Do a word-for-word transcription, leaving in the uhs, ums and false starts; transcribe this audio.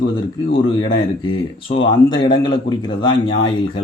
ஒரு இடம் இருக்குது. ஸோ அந்த இடங்களை குறிக்கிறது தான் ஞாயில்கள்.